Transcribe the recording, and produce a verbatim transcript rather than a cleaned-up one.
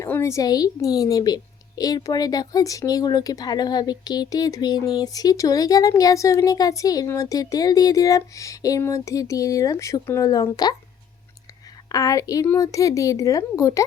অনুযায়ী নিয়ে নেবে। এরপরে দেখো ঝিঙেগুলোকে ভালোভাবে কেটে ধুয়ে নিয়েছি। চলে গেলাম গ্যাস ওভেনের কাছে, এর মধ্যে তেল দিয়ে দিলাম, এর মধ্যে দিয়ে দিলাম শুকনো লঙ্কা, আর এর মধ্যে দিয়ে দিলাম গোটা।